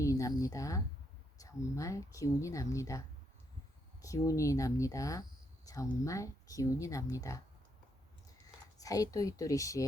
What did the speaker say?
납니다. 정말 기운이 납니다. 기운이 납니다. 정말 기운이 납니다. 사이토 히토리시의.